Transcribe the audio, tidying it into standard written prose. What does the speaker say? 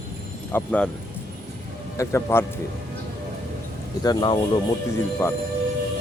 আপনার একটা পার্কে, এটার নাম হলো মতিঝিল পার্ক।